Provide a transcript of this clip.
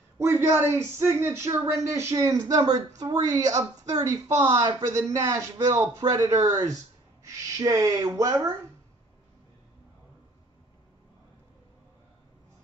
We've got a signature renditions number 3 of 35 for the Nashville Predators, Shea Weber.